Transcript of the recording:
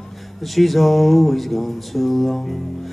And she's always gone too long.